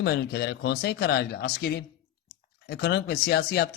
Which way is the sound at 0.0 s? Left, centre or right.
Left.